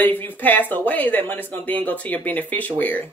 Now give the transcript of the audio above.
If you've passed away, that money's going to then go to your beneficiary.